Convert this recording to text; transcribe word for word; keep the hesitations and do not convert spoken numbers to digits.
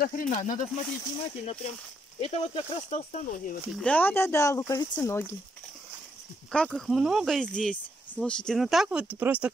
До хрена, надо смотреть внимательно, прям. Это вот как раз толстоногие вот эти. Да, да, да, луковиценоги. Как их много здесь. Слушайте, ну так вот просто.